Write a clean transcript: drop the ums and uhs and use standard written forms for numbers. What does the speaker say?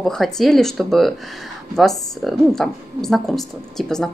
Вы хотели, чтобы вас, ну, там, знакомство, типа знакомства.